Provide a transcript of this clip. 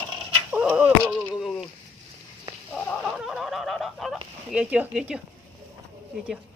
Ôi, ôi, ôi, ôi, ôi, ôi. Đó, đó, đó, đó, đó, đó, đó, đó. Ghê chưa, ghê chưa, ghê chưa.